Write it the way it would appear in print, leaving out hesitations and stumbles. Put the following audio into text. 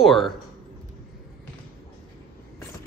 4.